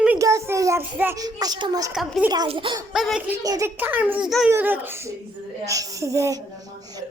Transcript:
Göstereceğim size. Başka başka biri geldi. Balık yedik, karnımızı doyurduk. Size.